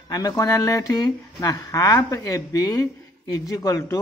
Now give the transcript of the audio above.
ଆମେ କ'ଣ ଜାଣିଲେ ଏଠି ନା half AB is equal to।